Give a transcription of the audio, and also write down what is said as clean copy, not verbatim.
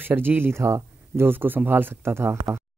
शर्जील ही था जो उसको संभाल सकता था।